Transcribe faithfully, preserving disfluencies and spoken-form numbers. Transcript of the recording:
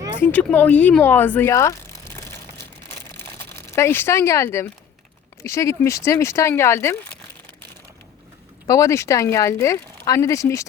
Sen çıkma o yiyeyim o ağzı ya. Ben işten geldim. İşe gitmiştim. İşten geldim. Baba da işten geldi. Anne de şimdi işten.